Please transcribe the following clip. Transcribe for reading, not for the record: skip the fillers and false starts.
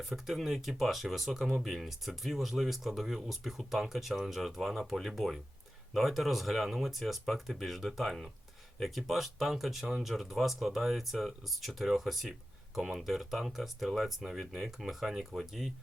Ефективний екіпаж і висока мобільність – це дві важливі складові успіху танка Challenger 2 на полі бою. Давайте розглянемо ці аспекти більш детально. Екіпаж танка Challenger 2 складається з чотирьох осіб: командир танка, стрілець-навідник, механік-водій.